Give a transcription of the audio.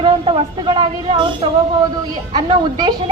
ಇರುವಂತ ವಸ್ತುಗಳಾಗಿದ್ರೆ ಅವ್ರು ತಗೋಬಹುದು ಅನ್ನೋ ಉದ್ದೇಶನೇ.